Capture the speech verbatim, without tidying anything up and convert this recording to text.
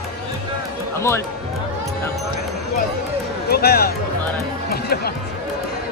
Amol.